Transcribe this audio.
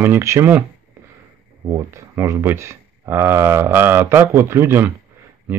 Ни к чему. Вот, может быть. А так вот людям не